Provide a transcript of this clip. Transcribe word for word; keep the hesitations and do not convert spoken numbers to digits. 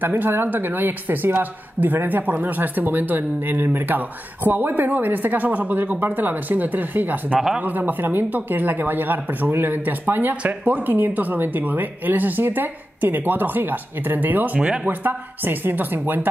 También os adelanto que no hay excesivas diferencias, por lo menos a este momento en, en el mercado. Huawei P nueve, en este caso vas a poder comprarte la versión de tres gigas y treinta y dos de almacenamiento, que es la que va a llegar presumiblemente a España, sí. por quinientos noventa y nueve. El S siete tiene cuatro gigas y treinta y dos y cuesta seiscientos cincuenta.